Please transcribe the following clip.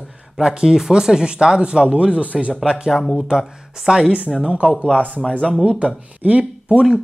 para que fosse ajustados os valores, ou seja, para que a multa saísse, né, não calculasse mais a multa, e por